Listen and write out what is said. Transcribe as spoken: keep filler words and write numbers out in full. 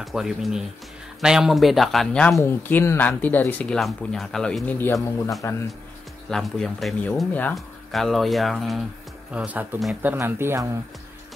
Akuarium ini. Nah, yang membedakannya mungkin nanti dari segi lampunya. Kalau ini dia menggunakan lampu yang premium ya. Kalau yang eh, satu meter nanti yang